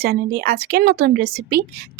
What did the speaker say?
চ্যানেলে। আজকের নতুন রেসিপি।